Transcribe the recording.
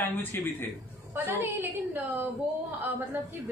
Language के भी थे। पता नहीं, लेकिन वो मतलब कि।